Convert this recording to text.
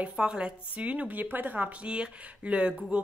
Fort là-dessus. N'oubliez pas de remplir le Google.